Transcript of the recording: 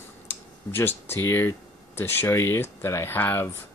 I'm just here to show you that I have